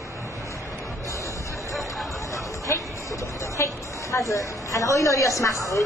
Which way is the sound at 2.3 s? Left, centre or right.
Left.